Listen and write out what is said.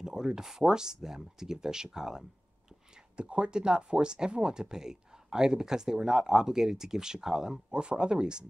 in order to force them to give their shekalim. The court did not force everyone to pay, either because they were not obligated to give shekalim or for other reasons.